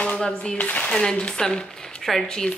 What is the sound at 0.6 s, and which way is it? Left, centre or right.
Speech, left.